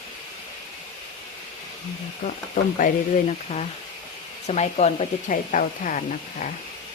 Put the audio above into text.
แล้วก็ต้มไปเรื่อยๆนะคะ สมัยก่อนก็จะใช้เตาถ่านนะคะ